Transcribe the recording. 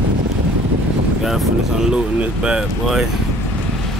Gotta finish unloading this bad boy.